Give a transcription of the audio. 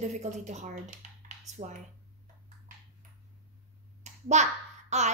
Difficulty to hard. That's why. But I